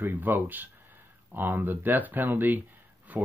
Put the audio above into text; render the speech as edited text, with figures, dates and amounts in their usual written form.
Votes on the death penalty for.